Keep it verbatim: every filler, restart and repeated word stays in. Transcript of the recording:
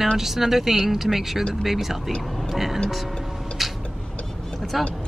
Now just another thing to make sure that the baby's healthy, and that's all.